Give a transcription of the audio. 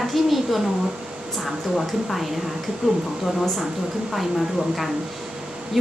ที่มีตัวโน้ต 3 ตัวขึ้นไปนะคะ คือกลุ่มของตัวโน้ต 3 ตัวขึ้นไปมารวมกัน